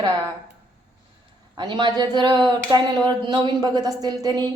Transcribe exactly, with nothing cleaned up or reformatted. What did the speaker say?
करा. आणि माझ्या जर चॅनलवर नवीन बघत असतील त्यांनी.